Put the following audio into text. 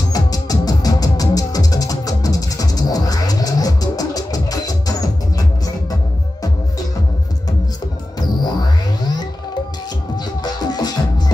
(no speech)